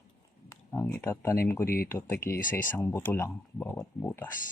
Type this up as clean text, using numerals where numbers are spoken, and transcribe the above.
Ang itatanim ko dito, tagi isa-isang buto lang bawat butas.